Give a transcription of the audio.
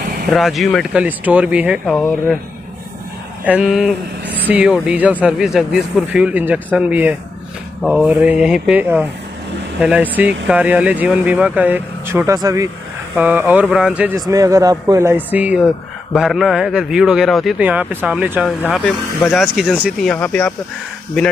Rajiv medical store भी है और NCO diesel service Jagdishpur fuel injection भी है। और यहीं पे LIC कार्यालय जीवन बीमा का एक छोटा सा भी और ब्रांच है, जिसमें अगर आपको LIC भरना है, अगर भीड़ वगैरह होती है तो यहाँ पे सामने जहाँ पे बजाज की एजेंसी थी, यहाँ पे आप बिना।